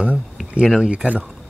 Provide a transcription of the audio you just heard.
Well, you know, you gotta.